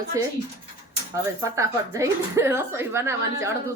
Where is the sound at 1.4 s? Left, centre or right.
Centre.